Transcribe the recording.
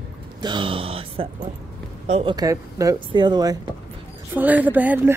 Oh, it's that way. Oh, okay. No, it's the other way. Follow the Ben.